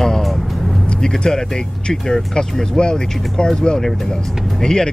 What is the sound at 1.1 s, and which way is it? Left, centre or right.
Speech, centre.